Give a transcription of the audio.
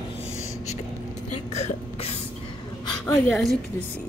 That cooks. Oh yeah, as you can see.